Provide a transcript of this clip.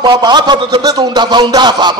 Hapa utatembezwa undava undava hapa.